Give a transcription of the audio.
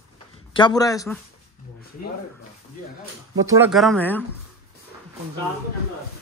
क्या बुरा है इसमें? वो थोड़ा गर्म है।